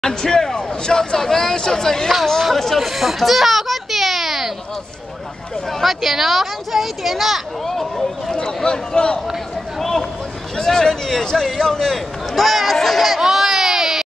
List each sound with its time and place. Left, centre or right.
0.0 s a man's voice: centre
2.5 s speech: centre
2.8 s a sound: centre
5.7 s speech: centre
7.6 s a man's voice: centre
8.9 s speech: left
9.8 s a sound: centre
10.6 s a man's voice: centre
13.2 s baby cry: centre